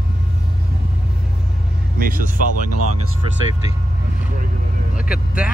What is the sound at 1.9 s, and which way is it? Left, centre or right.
Music, right.